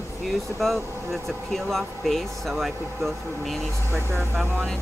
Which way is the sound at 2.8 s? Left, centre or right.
Right.